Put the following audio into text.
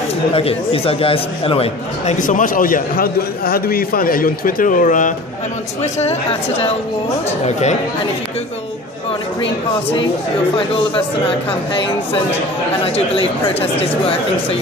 Okay, peace out, guys. Anyway, thank you so much. Oh yeah, how do we find it? Are you on Twitter or? I'm on Twitter @AdeleWard. Okay. And if you Google Barnet Green Party, you'll find all of us and our campaigns, and I do believe protest is working, so you